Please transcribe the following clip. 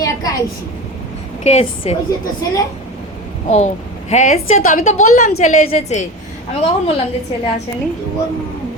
একা আইছি। কে এসছে? ওই যে তো ছেলে। ও হ্যাঁ, এসছে তো, আমি তো বললাম ছেলে এসেছে। আমি কখন বললাম যে ছেলে আসেনি? ওর।